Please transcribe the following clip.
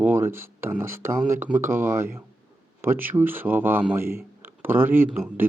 Творець та наставник Миколаю, почуй слова мої про рідну.